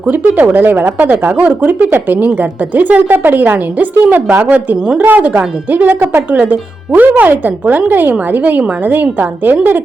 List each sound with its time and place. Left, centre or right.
0.0 s speech: right